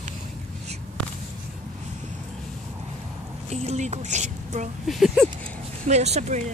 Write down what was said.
Illegal shit, bro. Wait, let's separate it.